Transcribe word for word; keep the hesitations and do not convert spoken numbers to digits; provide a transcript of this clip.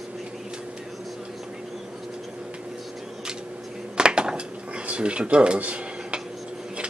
Let's see if it does.